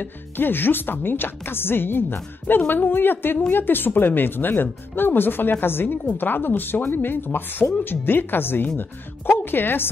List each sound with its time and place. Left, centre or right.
0.0 s speech: left